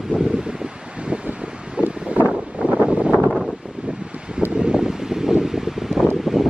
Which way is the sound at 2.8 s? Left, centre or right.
Right.